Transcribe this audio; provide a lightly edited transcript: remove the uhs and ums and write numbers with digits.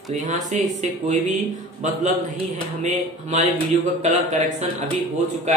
तो यहाँ से इससे कोई भी मतलब नहीं है हमें, हमारे वीडियो का कलर करेक्शन अभी हो चुका है।